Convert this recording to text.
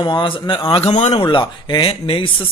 ആകമാനമുള്ള nurses.